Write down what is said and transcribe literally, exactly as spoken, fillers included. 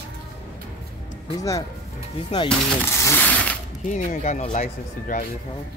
He's not. He's not using. He, he ain't even got no license to drive this home.